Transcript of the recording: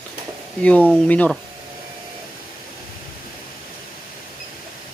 Yung minor.